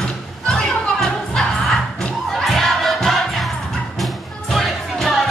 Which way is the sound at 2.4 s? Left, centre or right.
Centre.